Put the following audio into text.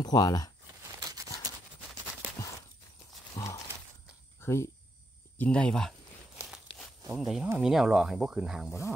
ขวาล่ะ เคยกินได้ปะ เอาไดเนาะ มีแนวหล่อให้บ่ขึ้นหางบ่เนาะ